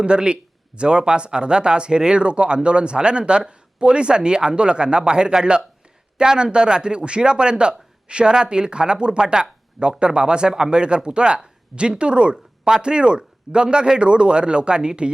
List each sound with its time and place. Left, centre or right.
0.0 s speech: right